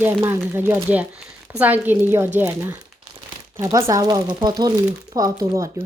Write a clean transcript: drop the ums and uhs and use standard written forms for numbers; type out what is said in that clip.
แย่มากนะคะ ยอดแย่ ภาษาอังกฤษนี่ยอดแย่นะ ถ้าภาษาเว้าก็พอทนอยู่ พอเอาตัวรอดอยู่